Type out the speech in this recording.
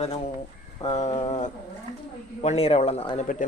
1 ഇയറേ ഉള്ളെന്ന് അതിനെപ്പറ്റി.